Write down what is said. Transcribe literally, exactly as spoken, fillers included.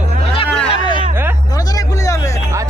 হ্যাঁ? দরজাটা খুলে যাবে।